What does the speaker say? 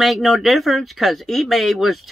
Make no difference because eBay was